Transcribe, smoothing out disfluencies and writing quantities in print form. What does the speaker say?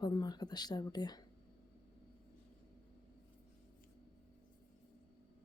Yapalım arkadaşlar buraya.